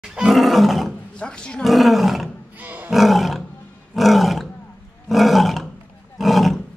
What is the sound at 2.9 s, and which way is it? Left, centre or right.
Roar, centre.